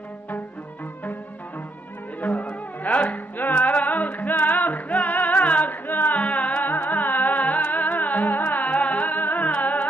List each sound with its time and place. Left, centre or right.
2.1 s music: left